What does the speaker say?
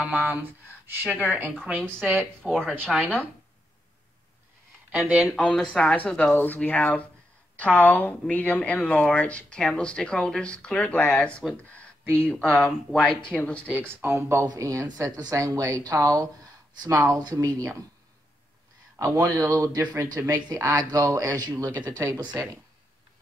My mom's sugar and cream set for her china. And then on the sides of those, we have tall, medium, and large candlestick holders, clear glass with the white candlesticks on both ends set the same way, tall, small to medium. I wanted it a little different to make the eye go as you look at the table setting.